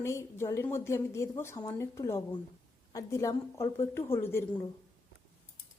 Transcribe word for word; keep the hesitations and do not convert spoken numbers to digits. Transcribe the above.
এই জলের মধ্যে আমি দিয়ে দেবো সামান্য একটু লবণ, আর দিলাম অল্প একটু হলুদের গুঁড়ো।